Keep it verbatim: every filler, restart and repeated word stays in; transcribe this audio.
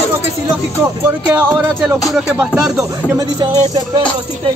Que es ilógico, porque ahora te lo juro que bastardo. Que me dice este perro, si te